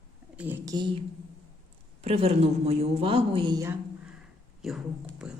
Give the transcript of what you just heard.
який привернув мою увагу, і я його купила.